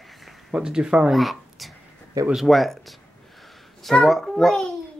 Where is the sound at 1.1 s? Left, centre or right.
Centre.